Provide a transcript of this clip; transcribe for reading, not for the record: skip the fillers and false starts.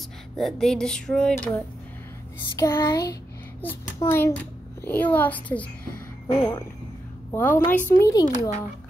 that they destroyed, but this guy is playing, he lost his horn. Well, nice meeting you all.